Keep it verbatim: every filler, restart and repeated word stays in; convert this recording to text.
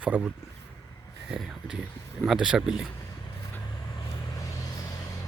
ফরাবুদ মাদ্রাসার বিল্ডিং।